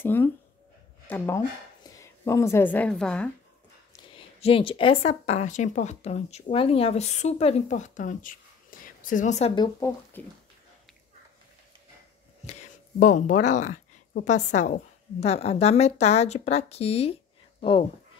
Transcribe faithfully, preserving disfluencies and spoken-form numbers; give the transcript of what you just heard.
Assim, tá bom? Vamos reservar. Gente, essa parte é importante. O alinhavo é super importante. Vocês vão saber o porquê. Bom, bora lá. Vou passar, ó, da, da metade pra aqui, ó.